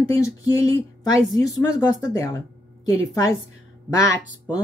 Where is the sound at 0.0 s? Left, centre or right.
Centre.